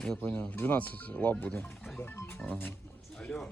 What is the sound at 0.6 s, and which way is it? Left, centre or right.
Speech, left.